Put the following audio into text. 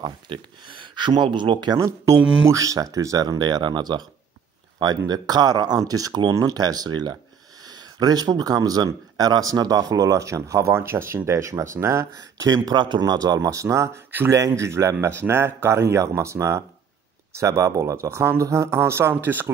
Arktik. Şimal Buzlu Okeanın donmuş səthi üzərində yaranacaq. Aydındır. Kara antisiklonunun təsiri ilə. Respublikamızın ərazisinə daxil olarkən havanın kəskin dəyişməsinə, temperaturun azalmasına, küləyin güclənməsinə, qarın yağmasına səbəb olacaq. Hansı antisiklon?